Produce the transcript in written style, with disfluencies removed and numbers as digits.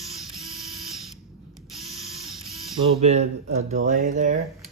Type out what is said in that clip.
A little bit of a delay there.